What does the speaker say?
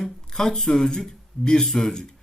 Kaç sözcük? Bir sözcük.